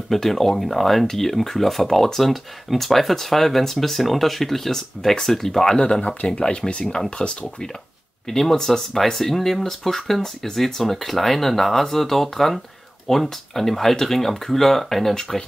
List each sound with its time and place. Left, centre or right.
0.1 s speech: centre; by 7.3 s left
8.3 s speech: centre